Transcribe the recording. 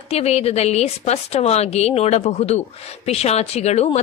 ಸತ್ಯವೇದದಲ್ಲಿ ಸ್ಪಷ್ಟವಾಗಿ ನೋಡಬಹುದು. ಪಿಶಾಚಿಗಳು.